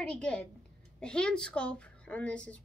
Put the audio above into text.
Pretty good. The hand sculpt on this is